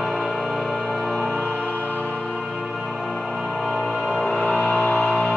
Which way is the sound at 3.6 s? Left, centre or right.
Centre.